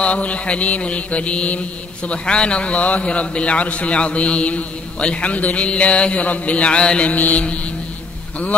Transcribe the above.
الحليم الكريم. سبحان الله رب العرش العظيم والحمد لله رب العالمين.